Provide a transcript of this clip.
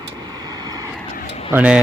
અને.